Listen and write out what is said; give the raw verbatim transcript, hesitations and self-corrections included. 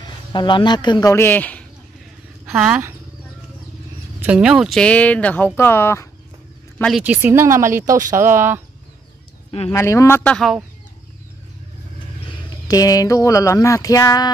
Lo na cưng cầu liền hả? Chẳng nhau chế được hậu có mà li chỉ xin năng là mà li tao sợ, ừ, mà li mất tao hậu chị đu là lo na thia.